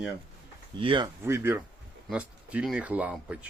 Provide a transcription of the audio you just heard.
Є вибір настільних лампочок.